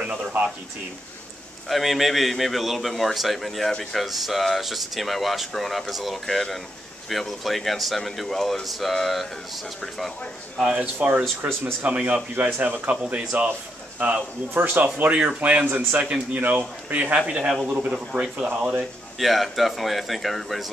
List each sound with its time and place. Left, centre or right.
0.0 s speech: right
1.7 s speech: centre
10.8 s speech: right
12.4 s speech: right
13.1 s speech: right
14.5 s speech: right
15.0 s speech: right
17.5 s speech: centre
17.9 s speech: centre
19.1 s speech: centre